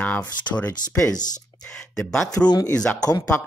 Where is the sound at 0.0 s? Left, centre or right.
Left.